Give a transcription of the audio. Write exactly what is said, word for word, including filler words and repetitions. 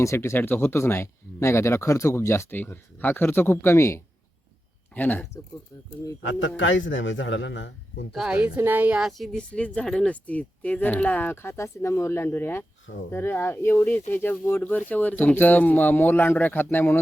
इन्सेक्टिसाईडचं होतच नाही, नाही का? त्याला खर्च खूप जास्त आहे. खर्च. हा खर्च खूप कमी आहे, है ना? खर्च खूप कमी पण. आता काहीच नाही म्हणजे झाडाला ना कोणतंच काहीच नाही, अशी दिसलीच झाडं नसती ते जर ला- खात असते ना मोर लांडोऱ्या हो. तर आ- एवढीच ह्याच्या बोटभरच्या वर झालीच नसती. तुमचं म- मोर लांडोऱ्या खात नाही म्हणून.